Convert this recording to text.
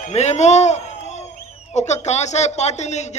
మేము ఒక కాషాయ పార్టీని.